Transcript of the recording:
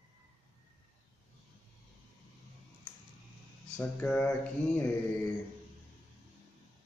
Saca aquí.